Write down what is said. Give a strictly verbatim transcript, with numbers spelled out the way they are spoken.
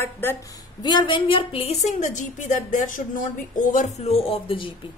That we are when we are placing the G P, that there should not be overflow of the G P.